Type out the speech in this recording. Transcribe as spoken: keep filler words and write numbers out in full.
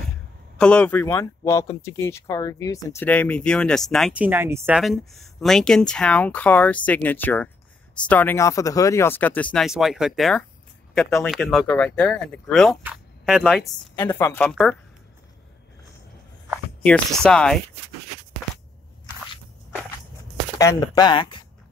Hello everyone, welcome to Gage Car Reviews, and today I'm reviewing this nineteen ninety-seven Lincoln Town Car Signature. Starting off with the hood, you also got this nice white hood there. Got the Lincoln logo right there, and the grille, headlights, and the front bumper. Here's the side and the back.